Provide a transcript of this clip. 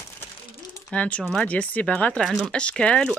ها نتوما ديال الصباغات راه عندهم اشكال.